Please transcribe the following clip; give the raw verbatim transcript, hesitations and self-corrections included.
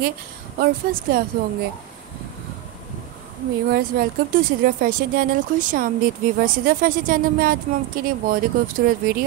और first class होंगे। Viewers, welcome to Sidra Fashion channel. खुश आमदीद viewers, Sidra fashion channel में आज हम आपके लिए बहुत ही खूबसूरत वीडियो।